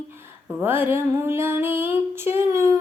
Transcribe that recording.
వరములనిచ్చును.